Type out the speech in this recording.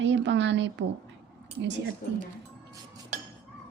Ay, yung panganay po. Yun si Ate.